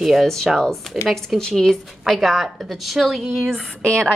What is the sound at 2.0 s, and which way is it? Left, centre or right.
A woman's voice, centre.